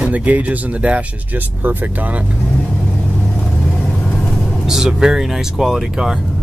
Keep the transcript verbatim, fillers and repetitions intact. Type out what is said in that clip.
And the gauges and the dash is just perfect on it. This is a very nice quality car.